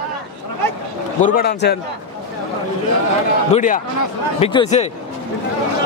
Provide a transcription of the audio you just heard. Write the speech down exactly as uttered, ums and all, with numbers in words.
গরু কটা আনছেন? দুইটা। বিক্রি হয়েছে?